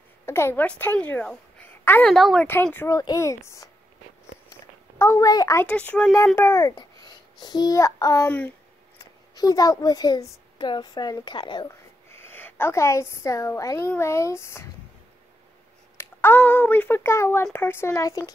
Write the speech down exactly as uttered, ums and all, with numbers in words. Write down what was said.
Okay, where's Tanjiro? I don't know where Tanjiro is. Oh wait, I just remembered. He, um, he's out with his girlfriend, Kato. Okay, so anyways. Oh, we forgot one person. I think.